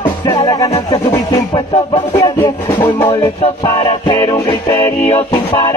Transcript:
Si a la ganancia subís impuestos, vamos a ir al 10. Muy molestos para hacer un griterío sin parar.